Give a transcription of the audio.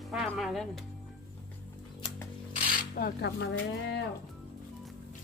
ป้ามาแล้วนะ ป้ากลับมาแล้ว